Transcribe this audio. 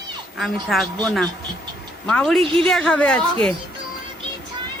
আমি থাকবো না। মা বুড়ি কি দিয়ে খাবে আজকে?